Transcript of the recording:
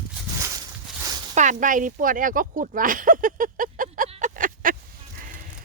ปาดใบนี่ปวดแอวก็ขุดว่ะ